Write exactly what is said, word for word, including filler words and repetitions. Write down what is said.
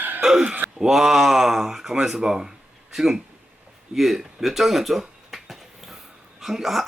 와, 가만히 있어봐. 지금 이게 몇 장이었죠? 한, 한,